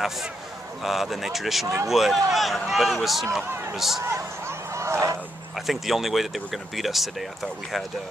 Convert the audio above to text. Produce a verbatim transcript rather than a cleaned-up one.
Uh, than they traditionally would, um, but it was, you know, it was, uh, I think the only way that they were gonna beat us today. I thought we had uh,